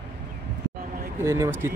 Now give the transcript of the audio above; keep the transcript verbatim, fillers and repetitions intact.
Ini masjid.